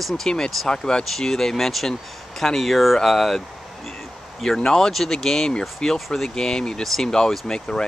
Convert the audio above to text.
And teammates talk about you. They mention kind of your knowledge of the game, your feel for the game. You just seem to always make the right